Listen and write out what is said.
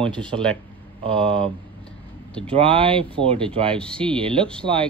Going to select the drive for the drive C. It looks like.